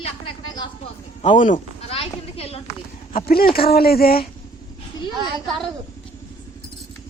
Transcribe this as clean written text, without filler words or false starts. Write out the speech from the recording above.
అక్కడెక్కడే కాసుకోంది. అవును. రాయి కిందకి వెళ్ళి ఉంటుంది. ఆ పిల్లలు కరవలేదే. కరదు.